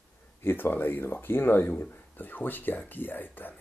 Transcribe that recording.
Itt van leírva kínaiul, de hogy hogy kell kiejteni.